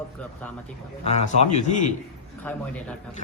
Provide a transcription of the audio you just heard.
เกือบ3 อาทิตย์ครับ ซ้อมอยู่ที่ ค่ายมวยเดชรัตน์ครับ